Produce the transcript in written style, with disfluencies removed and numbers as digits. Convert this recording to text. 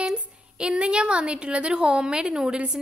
Friends, ഇന്ന് ഞാൻ വന്നിട്ടുള്ളത് ഒരു ഹോം മെയ്ഡ് നൂഡിൽസിന്റെ.